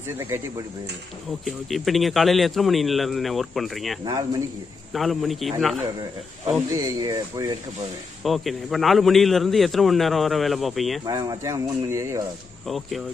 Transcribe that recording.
கட்டி போட்டு போயிடுவேன். Okay okay. இப்போ நீங்கள் காலையில் எத்தனை மணிலேருந்து ஒர்க் பண்ணுறீங்க? 4 மணிக்கு. 4 மணிக்கு. இப்போ நான் வந்து இங்கே போய் எடுக்க போவேன். ஓகேண்ணே. இப்போ 4 மணிலேருந்து எத்தனை மணி நேரம் வரை வேலை பார்ப்பீங்க? மத்தியானம் 3 மணி வரையும் வேலை. ஓகே.